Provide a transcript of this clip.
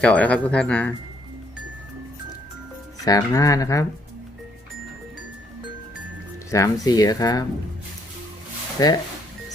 เจาะนะครับทุกท่านนะ35นะครับ34นะครับ และ